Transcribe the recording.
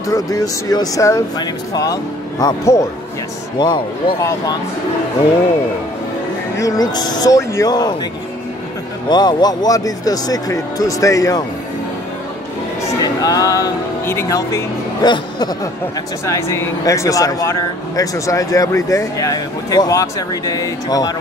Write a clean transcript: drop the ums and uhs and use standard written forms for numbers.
Introduce yourself. My name is Paul. Ah, Paul. Yes. Wow. Paul Huang. Oh, you look so young. Thank you. Wow. What is the secret to stay young? Eating healthy, exercising, drinking a lot of water. Exercise every day? Yeah, we take walks every day, drink a lot of